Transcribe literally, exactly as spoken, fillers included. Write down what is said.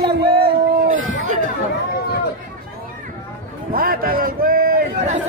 ¡Mátalo al güey!